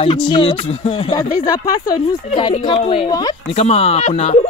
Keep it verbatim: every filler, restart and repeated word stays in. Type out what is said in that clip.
Nchi yetu. That there's a person who's Daddy Owen. Ni kama kuna.